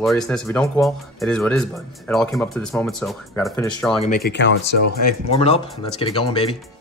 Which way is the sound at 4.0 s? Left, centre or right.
Left.